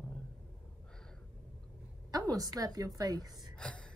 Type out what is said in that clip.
I'm gonna slap your face.